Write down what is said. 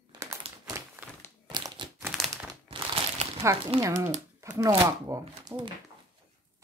ผักอิหยัง ผักนอกบ่ โอ้